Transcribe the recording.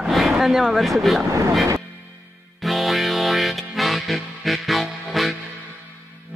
E andiamo verso di là.